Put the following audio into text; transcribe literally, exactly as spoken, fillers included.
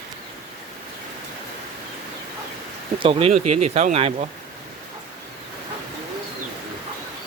ตกลิ้นเสียนที่เสาง่ายบ่?